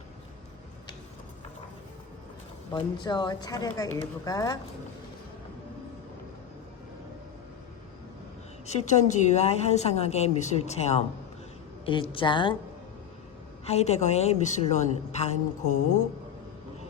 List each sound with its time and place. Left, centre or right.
2.7 s speech: centre
8.6 s a woman's voice: left
13.7 s a woman's voice: left